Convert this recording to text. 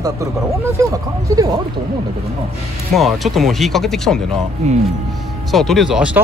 だっとるから同じような感じではあると思うんだけどな。まあちょっともう火かけてきたんでな。うん。さあとりあえず明日。